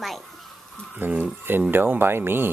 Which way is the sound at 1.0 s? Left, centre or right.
Right.